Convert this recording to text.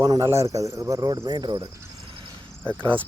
போனால் நல்லா இருக்காது. அது மாதிரி road, main road, அது கிராஸ்.